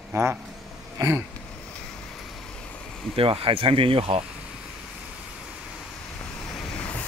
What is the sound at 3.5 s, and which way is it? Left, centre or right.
Speech, right.